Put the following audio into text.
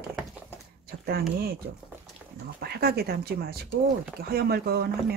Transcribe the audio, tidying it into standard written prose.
적당히 좀 너무 빨갛게 담지 마시고 이렇게 허여멀건하면.